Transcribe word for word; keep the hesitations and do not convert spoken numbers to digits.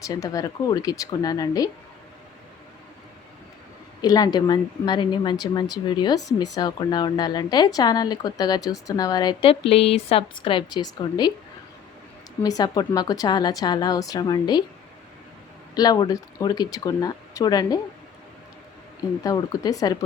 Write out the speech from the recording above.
వచ్చేంత వరకు ఉడికించుకున్నానండి. ఇలాంటి మన్ మరిన్ని మంచి మంచి వీడియోస్ మిస్ అవ్వకుండా ఉండాలంటే ఛానల్ని కొత్తగా చూస్తున్న వారైతే ప్లీజ్ సబ్స్క్రైబ్ చేసుకోండి. మీ సపోర్ట్ మాకు చాలా చాలా అవసరం అండి. ఇలా ఉడి ఉడికించుకున్న చూడండి, ఇంత ఉడికితే సరిపోతుంది.